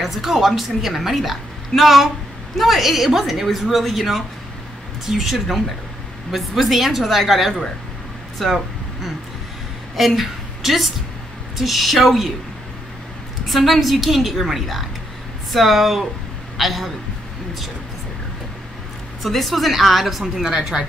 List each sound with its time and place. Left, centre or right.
0.0 s a woman's voice: centre
13.5 s a woman's voice: centre
19.2 s a woman's voice: centre